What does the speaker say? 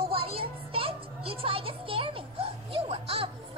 What do you expect? You tried to scare me. You were obviously.